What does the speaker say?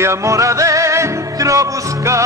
Amor adentro buscar.